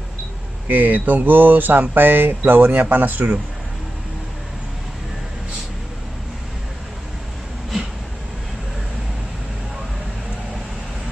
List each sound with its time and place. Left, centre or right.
0.7 s speech: right